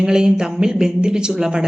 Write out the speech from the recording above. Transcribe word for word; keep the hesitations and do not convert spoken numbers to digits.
ങ്ങളെയും തമ്മിൽ ബന്ധിപ്പിച്ചുള്ള.